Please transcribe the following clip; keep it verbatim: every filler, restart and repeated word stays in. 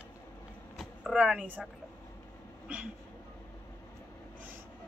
राणी सा कलर।